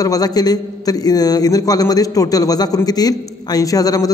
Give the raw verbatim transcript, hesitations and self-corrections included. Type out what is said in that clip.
वजा केले तर इनर कॉलममध्ये टोटल वजा करून किती येईल? ऐंशी हजारामधून.